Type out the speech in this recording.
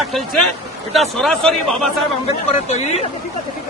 খেলছে। এটা সরাসরি বাবা সাহেব আম্বেদকরের তৈরি।